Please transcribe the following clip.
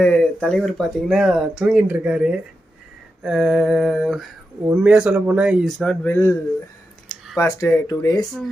தலைவர் பார்த்தீங்கன்னா தூங்கிட்டு இருக்காரு. உண்மையாக சொல்ல போனால் is not well past 2 days.